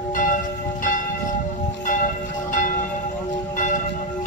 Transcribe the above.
(no speech)